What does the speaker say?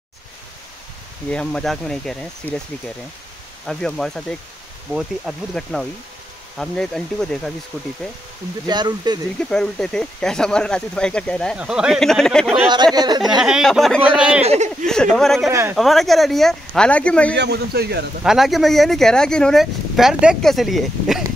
ये हम मजाक में नहीं कह रहे हैं, सीरियसली कह रहे हैं। अभी हमारे साथ एक बहुत ही अद्भुत घटना हुई। हमने एक आंटी को देखा अभी स्कूटी पे, उनके पैर उल्टे थे, जिनके पैर उल्टे थे। ऐसा हमारा राशिद भाई का कहना है। हमारा कहना नहीं है। हालांकि मैं मौसम सही कह रहा था। हालांकि मैं ये नहीं कह रहा कि इन्होंने पैर देख कैसे लिए।